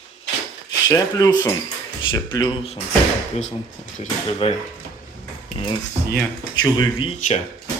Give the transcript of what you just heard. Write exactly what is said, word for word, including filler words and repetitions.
Ще плюсом, ще плюсом, ще плюсом. Ось тут двері. У нас є чоловіча.